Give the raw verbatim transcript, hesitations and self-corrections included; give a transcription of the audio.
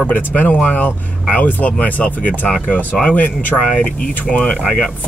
But it's been a while. I always love myself a good taco, so I went and tried each one. I got